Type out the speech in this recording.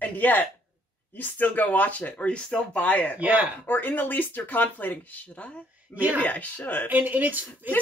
And yet, you still go watch it, or you still buy it. Yeah. Or in the least, you're contemplating, should I? Maybe I should. And it's